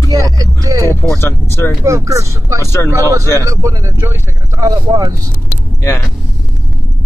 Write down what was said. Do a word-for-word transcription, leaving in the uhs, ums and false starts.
four, Yeah, it did. Four ports on certain Well, of course, like, on certain models. Yeah. that was a little button and a joystick. That's all it was. Yeah.